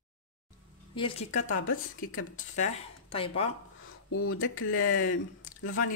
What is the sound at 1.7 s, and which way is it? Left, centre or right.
Speech, left.